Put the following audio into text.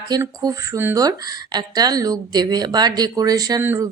খুব সুন্দর একটা লুক দেবে বা ডেকোরেশন।